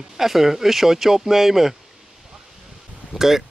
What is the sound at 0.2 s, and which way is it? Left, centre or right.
Speech, centre.